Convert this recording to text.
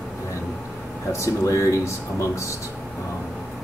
and have similarities amongst.